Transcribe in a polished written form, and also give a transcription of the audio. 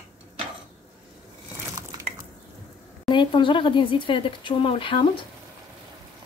هنايا الطنجره غادي نزيد فيها داك الثومه والحامض.